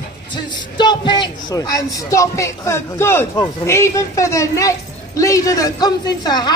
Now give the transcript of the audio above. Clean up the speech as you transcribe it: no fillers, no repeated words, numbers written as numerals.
To stop it and stop it for good, even for the next leader that comes into